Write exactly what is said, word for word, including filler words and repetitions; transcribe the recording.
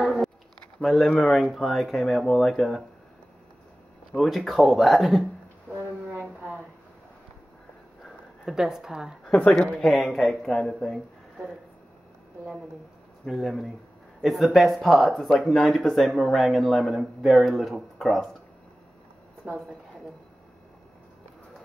My lemon meringue pie came out more like a, what would you call that? Lemon meringue pie. The best pie. It's like a pancake kind of thing. But it's lemony. Lemony. It's the best parts. It's like ninety percent meringue and lemon and very little crust. It smells like heaven.